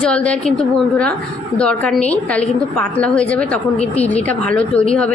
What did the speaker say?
জল দেওয়ার কিন্তু বন্ধুরা দরকার নেই, তাহলে কিন্তু পাতলা হয়ে যাবে, তখন কিন্তু ইডলিটা ভালো তৈরি হবে।